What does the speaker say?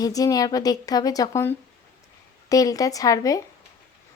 ভেজে নেওয়ার পর দেখতে হবে যখন তেলটা ছাড়বে।